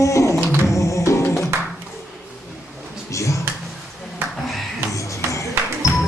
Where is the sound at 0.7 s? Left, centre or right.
Left.